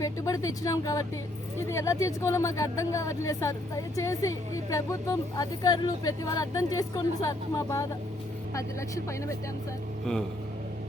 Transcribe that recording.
పెట్టుబడి తెచ్చినాం కాబట్టి ఇది ఎలా తీర్చుకోవాలో మాకు అర్థం కావట్లేదు సార్. దయచేసి ఈ ప్రభుత్వం అధికారులు ప్రతి వాళ్ళు అర్థం చేసుకోండి సార్ మా బాధ. 10 లక్షలు పైన పెట్టాం సార్.